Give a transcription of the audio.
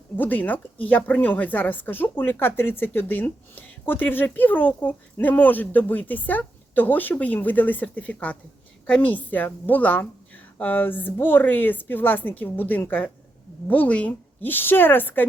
Будинок, і я про нього зараз скажу, Куліка 31, котрі вже півроку не можуть добитися того, щоб їм видали сертифікати. Комісія була, збори співвласників будинка були. І ще раз.